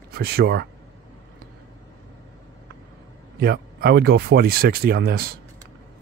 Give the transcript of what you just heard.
For sure. Yeah, I would go 40-60 on this.